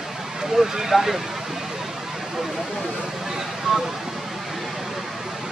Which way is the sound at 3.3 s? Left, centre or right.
Centre.